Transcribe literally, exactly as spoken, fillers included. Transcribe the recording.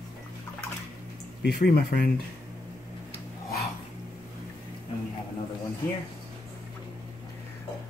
Be free, my friend. Wow. And we have another one here.